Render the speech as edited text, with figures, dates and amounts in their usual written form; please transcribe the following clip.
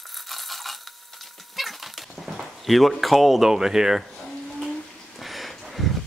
You look cold over here.